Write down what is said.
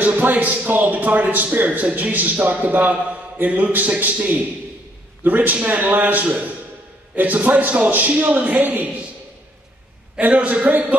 A place called Departed Spirits that Jesus talked about in Luke 16. The rich man Lazarus. It's a place called Sheol and Hades. And there was a great